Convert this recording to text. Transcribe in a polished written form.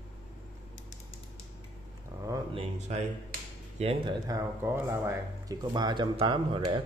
Đó, niềng xoay dáng thể thao có la bàn chỉ có 380 thôi, rẻ.